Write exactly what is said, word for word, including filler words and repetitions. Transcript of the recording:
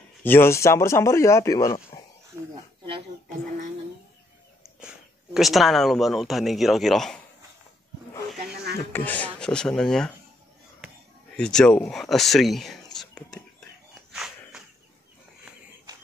Ya campur-campur ya apik, Mbak. Iya, jelas udan tenanan. Wis tenanan lho, Mbak, udane kira-kira. Udan tenanan. Oke, suasananya hijau asri seperti itu.